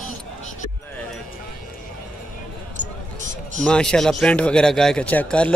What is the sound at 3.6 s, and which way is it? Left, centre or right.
A man's voice, centre.